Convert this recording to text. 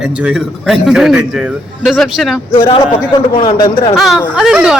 Enjoy ചെയ്തു, ഭയങ്കരമായിട്ട് enjoy ചെയ്തു. റിസപ്ഷനോ? ഇത് ഒരാളെ പൊക്കിക്കൊണ്ട് പോണ എന്തിനാണ്? അതെന്തുവാ?